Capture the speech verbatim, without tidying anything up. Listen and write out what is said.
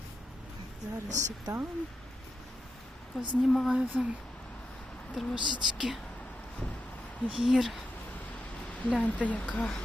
Зараз ще там познімаю вам трошечки гір. Гляньте, яка.